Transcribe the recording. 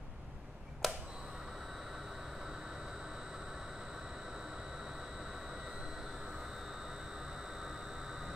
(no speech)